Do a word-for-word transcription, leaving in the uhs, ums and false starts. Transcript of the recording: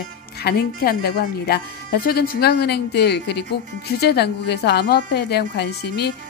가능케 한다고 합니다. 자, 최근 중앙은행들 그리고 규제 당국에서 암호화폐에 대한 관심이